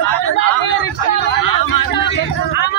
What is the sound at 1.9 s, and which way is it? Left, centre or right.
Speech, centre.